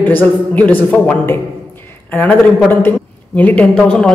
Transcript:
Give result for one day. And another important thing, nearly 10,000.